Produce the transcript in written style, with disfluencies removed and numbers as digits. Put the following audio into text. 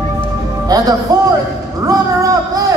And the fourth runner-up.